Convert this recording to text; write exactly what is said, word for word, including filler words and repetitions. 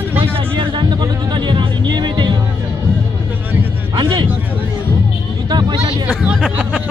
पैसा लिएर जानु त बल्ल जुत्ता लिएर आउने नियमै त्यही हो। भान्जी जुत्ता पैसा लिएर।